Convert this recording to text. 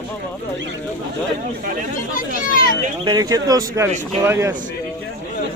Bereketli olsun kardeşim. Kolay gelsin.